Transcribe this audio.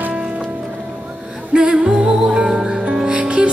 내 몸.